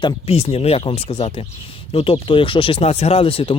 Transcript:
Там пізні, ну як вам сказати. Ну тобто, якщо 16 градусів, то